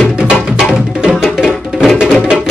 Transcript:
(no speech)